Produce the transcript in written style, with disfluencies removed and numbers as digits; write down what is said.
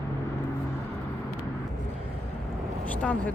Штанги.